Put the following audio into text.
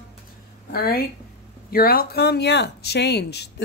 All right. Your outcome, yeah, change.